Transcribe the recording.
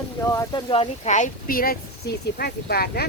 ต้นยอนี่ขายปีละ40-50 บาทนะ